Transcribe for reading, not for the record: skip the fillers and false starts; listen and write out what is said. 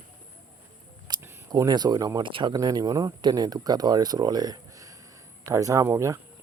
9နဲ့ဆိုရင်တော့မှတခြားဂဏန်းနေပေါ့နော်1နဲ့သူကတ်သွားတယ်ဆိုတော့လေဒါစားပါဗျာ။